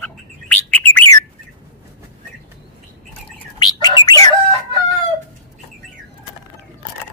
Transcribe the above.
(no speech)